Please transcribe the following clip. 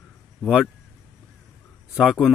What? Sako.